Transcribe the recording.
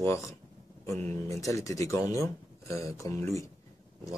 Avoir une mentalité de gagnant comme lui.